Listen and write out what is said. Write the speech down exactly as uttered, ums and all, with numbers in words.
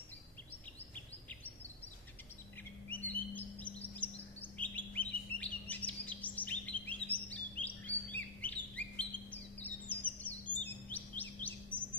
(no speech)